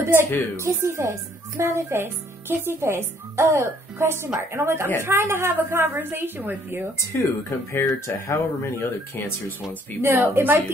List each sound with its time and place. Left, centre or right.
0.0 s a woman's voice: right
7.1 s speech: left
7.8 s speech: left
10.0 s a woman's voice: right